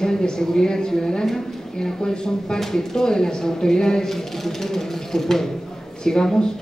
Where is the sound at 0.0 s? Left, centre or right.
Left.